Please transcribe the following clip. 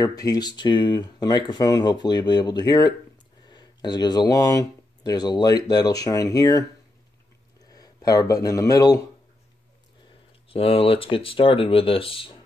Earpiece to the microphone. Hopefully you'll be able to hear it as it goes along. There's a light that'll shine here. Power button in the middle. So let's get started with this.